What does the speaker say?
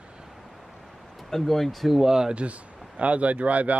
I'm going to just, as I drive out,